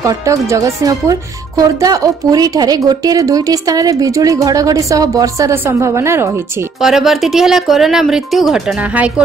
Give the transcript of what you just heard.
କଟକ, ଜଗତସିଂହପୁର, ଖୋର୍ଦ୍ଧା ଓ ପୁରୀଠାରେ ଗୋଟିଏରୁ ଦୁଇଟି ସ୍ଥାନରେ ବିଜୁଳି ଘଡ଼ଘଡ଼ି ସହ ବର୍ଷାର ସମ୍ଭାବନା ରହିଛି। ପରବର୍ତ୍ତୀଟି ହେଲା କରୋନା ମୃତ୍ୟୁ ଘଟଣା। ହାଇକୋର୍ଟ।